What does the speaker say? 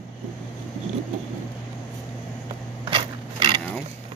Now,